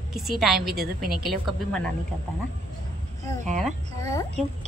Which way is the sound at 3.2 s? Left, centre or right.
Right.